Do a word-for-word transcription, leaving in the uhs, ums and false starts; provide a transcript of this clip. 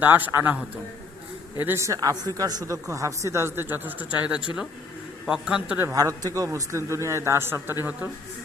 দাস আনা হতো। এদেশে আফ্রিকার সুদক্ষ হাবশি দাসদের যথেষ্ট চাহিদা ছিল। পক্ষান্তরে ভারত থেকেও মুসলিম দুনিয়ায় দাস রপ্তানি হতো।